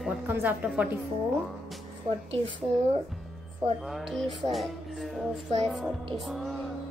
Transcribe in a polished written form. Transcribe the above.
What comes after 44? 44, 45, 4, 5, 44.